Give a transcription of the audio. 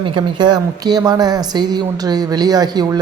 மிக மிக முக்கியமான செய்தி ஒன்று வெளியாகி உள்ளது.